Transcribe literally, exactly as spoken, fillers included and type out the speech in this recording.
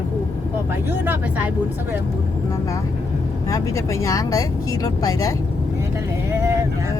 ก็ไปยืดเนาะไปสายบุญแสวงบุญ นั่นล่ะนะพี่จะไปย่างได้ขี่รถไปได้ แม่นั่นแหละ เอ